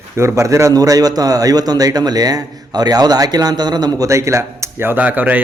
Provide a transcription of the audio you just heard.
ಇವ್ರು ಬರ್ದಿರೋ 151 ಐಟಮಲ್ಲಿ ಅವ್ರು ಯಾವ್ದು ಹಾಕಿಲ್ಲ ಅಂತಂದ್ರೆ ನಮ್ಗೆ ಗೊತ್ತಾಯ್ಕಿಲ್ಲ, ಯಾವ್ದು ಹಾಕವ್ರೆ.